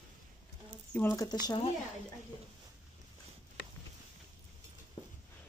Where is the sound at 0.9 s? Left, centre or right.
Centre.